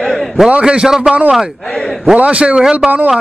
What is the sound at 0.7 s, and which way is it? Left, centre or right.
Speech, centre.